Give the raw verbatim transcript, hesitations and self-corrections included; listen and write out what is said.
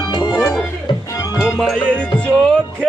ও মায়ের চোখে।